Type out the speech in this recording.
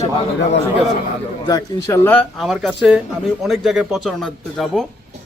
ঠিক আছে, যাক ইনশাল্লাহ। আমার কাছে আমি অনেক জায়গায় প্রচারণা দিতে যাব।